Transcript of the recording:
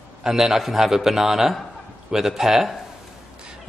And then I can have a banana with a pear.